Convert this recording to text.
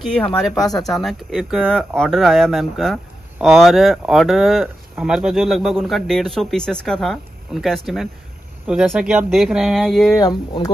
कि हमारे पास अचानक एक ऑर्डर आया मैम का, और ऑर्डर हमारे पास जो लगभग उनका 150 पीसेस का था उनका एस्टिमेट। तो जैसा कि आप देख रहे हैं ये हम उनको।